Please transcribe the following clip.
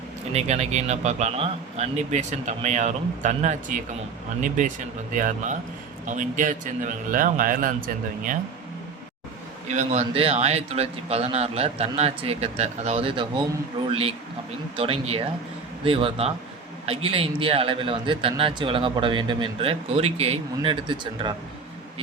இன்றைக்கி எனக்கு என்ன பார்க்கலாம்னா, அன்னி பேசன்ட் அம்மையாரும் தன்னாட்சி இயக்கமும். அன்னி பேசன்ட் வந்து யாருன்னா, அவங்க இந்தியாவை சேர்ந்தவங்க இல்லை, அவங்க அயர்லாந்து சேர்ந்தவங்க. இவங்க வந்து 1916இல் தன்னாட்சி இயக்கத்தை, அதாவது the home rule league அப்படின்னு தொடங்கிய இது இவர் தான். அகில இந்திய அளவில் வந்து தன்னாட்சி வழங்கப்பட வேண்டும் என்ற கோரிக்கையை முன்னெடுத்து சென்றார்.